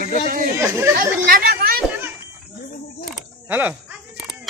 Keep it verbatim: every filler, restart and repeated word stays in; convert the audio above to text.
Halo.